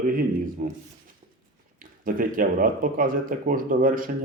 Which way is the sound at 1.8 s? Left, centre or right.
Right.